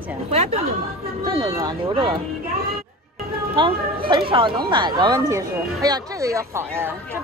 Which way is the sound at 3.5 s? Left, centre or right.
Centre.